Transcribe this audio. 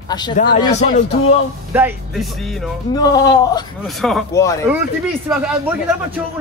Dai, io sono il tuo. Dai, destino. No. Non lo so. Cuore. L'ultimissima, vuoi che te la faccio?